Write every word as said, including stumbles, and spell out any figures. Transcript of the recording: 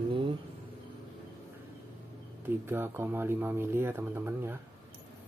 Ini tiga koma lima mili ya teman-teman ya.